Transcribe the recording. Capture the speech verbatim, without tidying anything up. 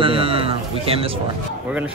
No, no, no, no. We came this far. We're gonna.